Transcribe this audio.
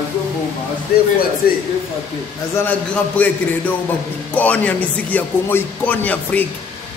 Deux fois te. Naza na grand prêtre, donc icône ya musique ya Congo, icône ya Afrique.